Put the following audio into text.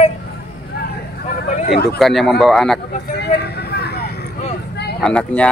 Indukan yang membawa anak. Anaknya.